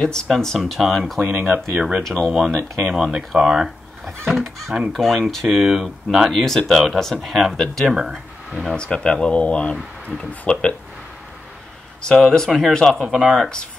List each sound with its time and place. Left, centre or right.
0.0 s speech: centre
1.2 s speech: right
2.0 s speech: centre
7.9 s speech: centre
8.7 s speech: centre
12.0 s speech: centre